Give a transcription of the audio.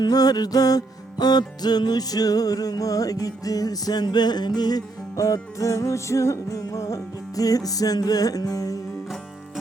Attın uçuruma gittin sen beni, attın uçuruma gittin sen beni.